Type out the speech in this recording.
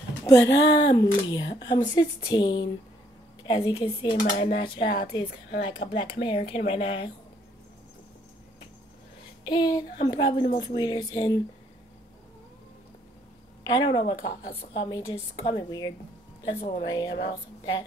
But I'm Leah. I'm 16. As you can see, my nationality is kind of like a black American right now. And I'm probably the most weirdest and I don't know what call me. Just call me weird. That's what I am. I'll accept that.